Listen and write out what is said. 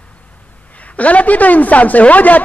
गलती तो इंसान से हो जाती।